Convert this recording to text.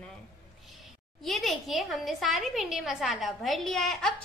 है। ये देखिए, हमने सारी भिंडी मसाला भर लिया है। अब।